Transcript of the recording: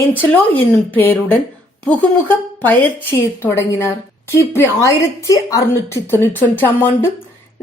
Angelo என்னும் பெயருடன் புகுமுக பயிற்சியை தொடங்கினார். கிபி 1691ஆம் ஆண்டு.